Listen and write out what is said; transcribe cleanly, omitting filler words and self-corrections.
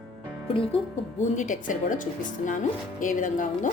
ఇప్పుడు మీకు బూందీ టెక్స్చర్ కూడా చూపిస్తున్నాను ఏ విధంగా ఉందో.